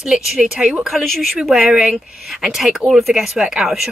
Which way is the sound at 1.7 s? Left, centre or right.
Right.